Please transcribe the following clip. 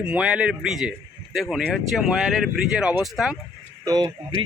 ময়ালের ব্রিজে। দেখুন, এ হচ্ছে ময়ালের ব্রিজের অবস্থা। তো ব্রিজ।